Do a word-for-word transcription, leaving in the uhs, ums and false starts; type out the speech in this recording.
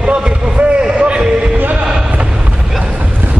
Toque, Toque.